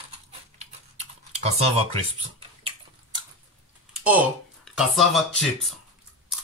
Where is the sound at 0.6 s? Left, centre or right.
Centre.